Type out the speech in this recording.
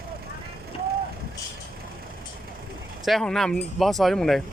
ใช่ห้องน้ำบอซอยอยู่หม้องใด